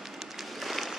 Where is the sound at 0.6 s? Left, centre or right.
Centre.